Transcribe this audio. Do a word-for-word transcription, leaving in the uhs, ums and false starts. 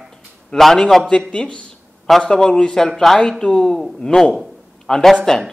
Learning objectives. First of all, we shall try to know, understand.